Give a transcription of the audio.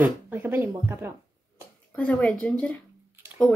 Ho i capelli in bocca però. Cosa vuoi aggiungere?